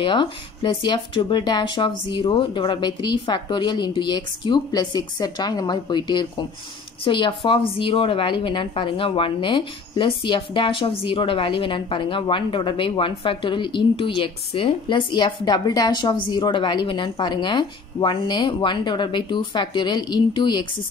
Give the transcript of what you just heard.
Plus f triple dash of 0 divided by 3 factorial into x cube plus etcetera, இந்த மாதிரி போயிட்டே இருக்கும். So F of ஜீரோட value என்னன்னு பாருங்கள், ஒன்று. Plus F dash of ஜீரோட value என்னன்னு பாருங்கள், 1 divide by 1 factorial into x plus f double dash of ஜீரோட value என்னன்னு பாருங்கள், ஒன்று, 1 divide by 2 factorial into x.